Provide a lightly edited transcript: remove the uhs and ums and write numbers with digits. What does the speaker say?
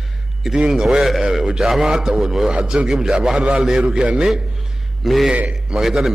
ඉතින් ඔය හඩ්සන් කියපු ජවහර්ලාල් නේරු කියන්නේ මේ මම හිතන්නේ.